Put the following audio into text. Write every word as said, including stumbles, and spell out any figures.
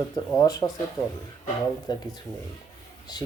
অসচেতন বলতে কিছু নেই।